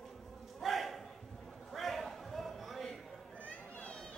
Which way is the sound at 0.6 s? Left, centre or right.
Centre.